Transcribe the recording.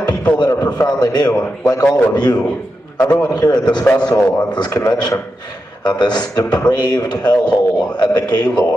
People that are profoundly new, like all of you, everyone here at this festival, at this convention, at this depraved hellhole at the Gaylord.